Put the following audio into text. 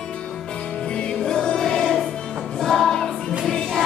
We will live, love, reach.